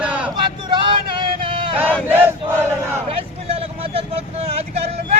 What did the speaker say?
వద్దురా నాయనా. రైస్ మిల్లర్లకు మద్దతు పలుకుతున్న అధికారులను.